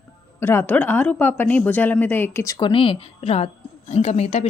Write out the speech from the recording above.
రాథోడ్ ఆరు పాపని భుజాల మీద ఎక్కించుకొని ఇంకా మిగతా.